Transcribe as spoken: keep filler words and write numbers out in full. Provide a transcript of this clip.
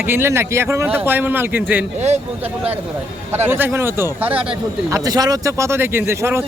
কিনলেন নাকি? এখন পর্যন্ত কয় মণ মাল কিনছেন? এই পঞ্চাশ পনেরো। পঞ্চাশ মণের মতো। সাড়ে আঠাশ উনত্রিশ। আচ্ছা, সর্বোচ্চ কত দিয়ে কিনছে? সর্বোচ্চ।